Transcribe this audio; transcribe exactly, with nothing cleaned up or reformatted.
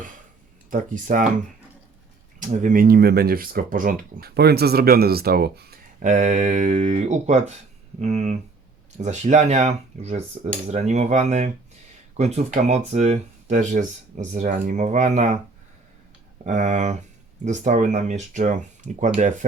Taki sam. Wymienimy, będzie wszystko w porządku. Powiem, co zrobione zostało. Eee, układ mm, zasilania już jest zreanimowany. Końcówka mocy też jest zreanimowana. Eee, zostały nam jeszcze układy.